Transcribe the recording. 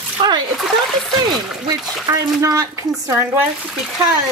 All right, it's about the same, which I'm not concerned with because